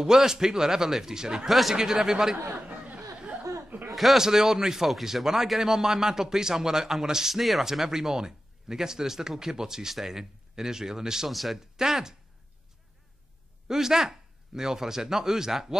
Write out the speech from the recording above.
Worst people that ever lived, he said. He persecuted everybody. Curse of the ordinary folk, he said. When I get him on my mantelpiece, I'm gonna sneer at him every morning. And he gets to this little kibbutz he's staying in Israel, and his son said, Dad, who's that? And the old fella said, not who's that, what